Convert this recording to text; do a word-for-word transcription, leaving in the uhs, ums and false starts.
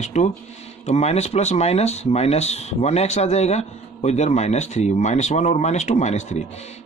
To, तो minus plus minus minus one x आ जाएगा और इधर minus three, minus one और minus two minus three.